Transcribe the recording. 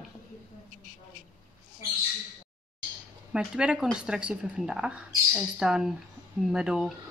My tweede konstruksie vir vandag is dan middel.